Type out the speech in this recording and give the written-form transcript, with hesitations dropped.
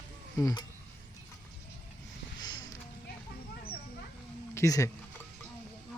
হুম। কিসে?